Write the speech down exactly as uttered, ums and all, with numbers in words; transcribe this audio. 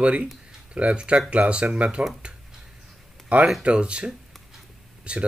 পারি, তাহলে abstract class and method. আর একটা হচ্ছে সেটা।